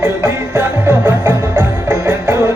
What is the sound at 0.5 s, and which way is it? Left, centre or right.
Music, right.